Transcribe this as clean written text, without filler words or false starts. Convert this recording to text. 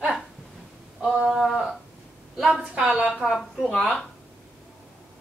Labit kala ka klunga.